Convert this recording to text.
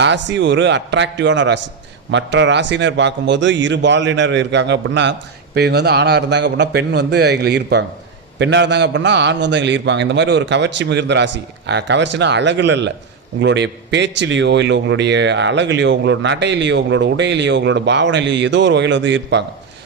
ராசி ஒரு அட்ராக்டிவான ராசி. மற்ற ராசினர் பார்க்கும்போது இரு பாலினர் இருக்காங்க அப்படின்னா, இப்போ இவங்க வந்து ஆணாக இருந்தாங்க அப்படின்னா பெண் வந்து எங்களை ஈர்ப்பாங்க, பெண்ணாக இருந்தாங்க அப்படின்னா ஆண் வந்து எங்களை ஈர்ப்பாங்க. இந்த மாதிரி ஒரு கவர்ச்சி மிகுந்த ராசி. கவர்ச்சினா அழகுல இல்லை, உங்களுடைய பேச்சிலேயோ இல்லை உங்களுடைய அழகுலையோ உங்களோட நடையிலையோ உங்களோட உடையிலையோ உங்களோட பாவனையிலையோ ஏதோ ஒரு வகையில் வந்து ஈர்ப்பாங்க.